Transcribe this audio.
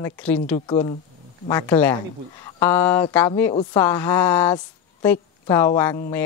Negeri Dukun, Magelang. Kami usaha stik bawang.